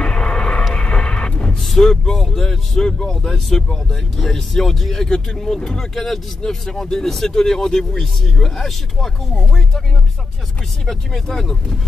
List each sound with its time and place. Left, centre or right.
0.0 s vehicle: left
1.6 s speech: centre
10.9 s speech: centre